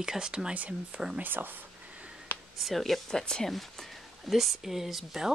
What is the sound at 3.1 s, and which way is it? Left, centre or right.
Speech, centre.